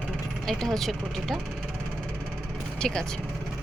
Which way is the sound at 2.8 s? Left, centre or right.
Centre.